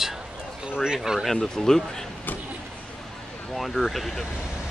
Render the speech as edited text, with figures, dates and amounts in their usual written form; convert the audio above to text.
Story or end of the loop. Wander.